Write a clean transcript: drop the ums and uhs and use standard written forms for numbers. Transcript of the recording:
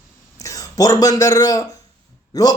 Porbandar.